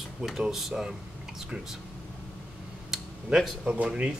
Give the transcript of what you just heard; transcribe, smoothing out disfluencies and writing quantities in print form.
With those screws. Next, I'll go underneath.